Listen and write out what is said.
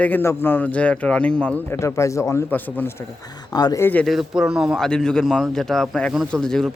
এটা কিন্তু আপনার যে একটা রানিং মাল, এটার প্রাইস অনলি 550 টাকা। আর এই যে এটা কিন্তু পুরোনো আদিম যুগের মাল, যেটা আপনার এখনও চলছে, যেগুলো।